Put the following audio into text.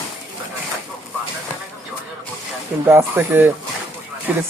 কিন্তু আজ থেকে 30।